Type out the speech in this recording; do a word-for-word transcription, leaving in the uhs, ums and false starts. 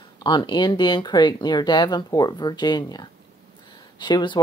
on Indian Creek near Davenport, Virginia. She was